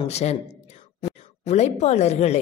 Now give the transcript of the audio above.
உழைப்பாளர்களை.